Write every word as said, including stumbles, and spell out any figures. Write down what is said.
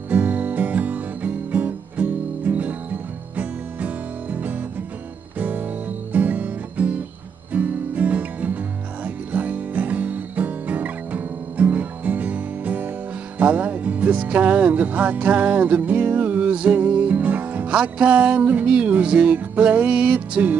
I like it like that. I like this kind of hot kind of music, hot kind of music played to.